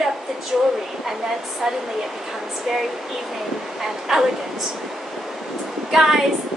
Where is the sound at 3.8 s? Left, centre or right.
Centre.